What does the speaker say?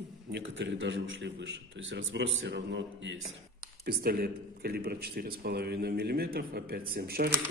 Некоторые даже ушли выше. То есть разброс все равно есть. Пистолет калибра 4,5 мм, опять 7 шариков.